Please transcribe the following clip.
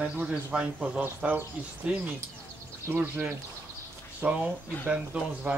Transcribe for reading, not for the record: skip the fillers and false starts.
Najdłużej z wami pozostał i z tymi, którzy są i będą z wami.